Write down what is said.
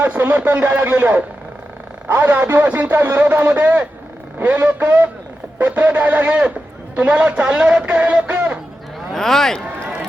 समर्थन द्यायला लागलेले आहोत. आज आदिवासींच्या विरोधामध्ये हे लोक पत्र द्यायला लागलेत. तुम्हाला चालणारच का हे लोक? नाही.